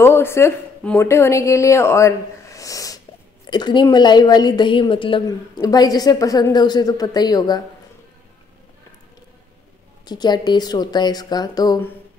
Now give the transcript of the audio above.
तो सिर्फ मोटे होने के लिए। और इतनी मलाई वाली दही, मतलब भाई जिसे पसंद है उसे तो पता ही होगा कि क्या टेस्ट होता है इसका। तो।